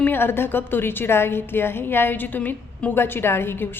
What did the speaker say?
मी अर्धा कप तुरीची डाळ घेतली आहे. याऐवजी तुम्ही मुगाची डाळही घेऊ.